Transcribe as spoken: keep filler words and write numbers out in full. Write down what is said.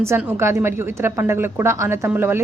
రంజాన్, ఉగాది మరియు ఇతర పండుగలకు కూడా అన్నదమ్ముల వలె.